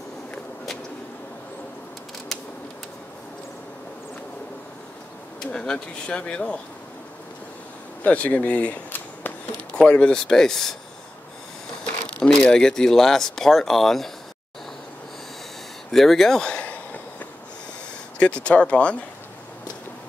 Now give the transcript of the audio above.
Yeah, not too shabby at all. It's actually going to be quite a bit of space. Let me get the last part on. There we go. Let's get the tarp on.